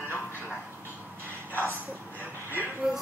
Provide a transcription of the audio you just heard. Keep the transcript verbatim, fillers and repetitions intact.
Look like. Yes, they're beautiful.